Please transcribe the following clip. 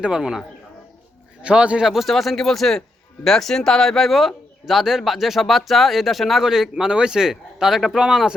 পারবো না। সহজ হিসাব, বুঝতে পারছেন কি বলছে? ভ্যাকসিন তারাই পাইব যাদের যেসব বাচ্চা এই দেশের নাগরিক মানে হয়েছে, তার একটা প্রমাণ আছে।